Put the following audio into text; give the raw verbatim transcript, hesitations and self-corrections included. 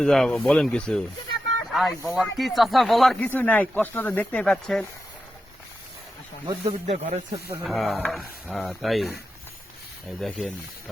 যা বলেন কিছু। ভাই বলার কি চাচা, বলার কিছু নাই, কষ্ট তো দেখতেই পাচ্ছেন। মধ্যবিত্ত ঘরের ছোট্ট। হ্যাঁ হ্যাঁ তাই এই দেখেন।